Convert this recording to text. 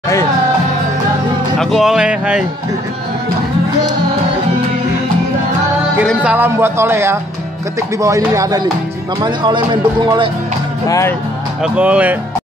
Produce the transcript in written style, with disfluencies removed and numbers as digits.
Hai. Aku Oleh, hai. Kirim salam buat Oleh ya. Ketik di bawah ini nih ada nih. Namanya Oleh, main dukung Oleh. Hai, aku Oleh.